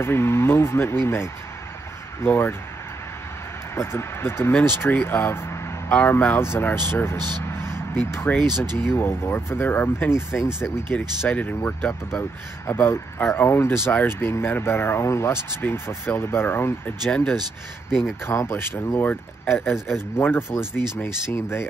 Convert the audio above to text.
Every movement we make, Lord, let the ministry of our mouths and our service be praise unto you, O Lord, for there are many things that we get excited and worked up about our own desires being met, about our own lusts being fulfilled, about our own agendas being accomplished. And Lord, as wonderful as these may seem, they